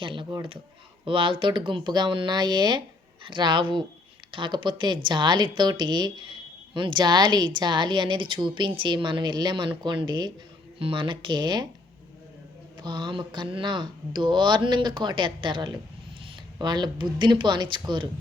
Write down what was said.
వెళ్ళకూడదు. వాళ్ళతోటి గుంపుగా ఉన్నాయే రావు. కాకపోతే జాలితోటి జాలి జాలి అనేది చూపించి మనం వెళ్ళామనుకోండి, మనకే పాము కన్నా దారుణంగా కాటేస్తారు వాళ్ళు. వాళ్ళ బుద్ధిని పోనిచ్చుకోరు.